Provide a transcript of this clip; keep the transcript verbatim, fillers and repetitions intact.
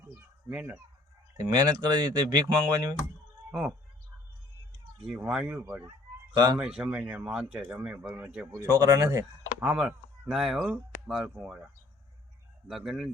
મહેનત. તે મહેનત કરે તે ભીખ માંગવાની હોય? હું ભીખ માંગવી પડે. કા? સમય સમયને માનતે સમય ભલમતે પૂરી. છોકરા નથી? હા, પણ ના હો, બાળકુંવારા લગ્ન.